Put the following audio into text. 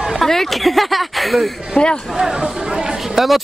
Leuk. Leuk. Ja. En wat